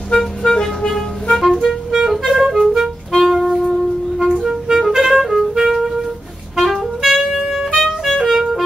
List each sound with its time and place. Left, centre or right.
0.1 s music: centre
1.5 s clarinet: centre
2.0 s music: centre
3.1 s music: centre
4.3 s clarinet: centre
4.7 s music: centre
6.5 s saxophone: centre